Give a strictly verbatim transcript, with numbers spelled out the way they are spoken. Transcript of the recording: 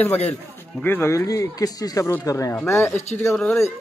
बघेल। मुकेश बघेल जी, किस चीज़ का विरोध कर रहे हैं आप? मैं इस चीज़ का विरोध।